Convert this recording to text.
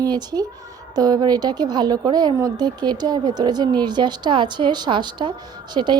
নিয়েছি। তো এবার এটাকে ভালো করে এর মধ্যে কেটে আর ভেতরে যে নির্যাসটা আছে, শ্বাসটা, সেটাই।